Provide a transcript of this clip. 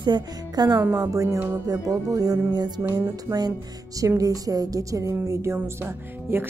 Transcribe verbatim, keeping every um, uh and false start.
Kanalıma abone olup ve bol bol yorum yazmayı unutmayın. Şimdi ise geçelim videomuza.